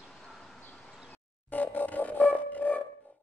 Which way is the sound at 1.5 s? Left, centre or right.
Left.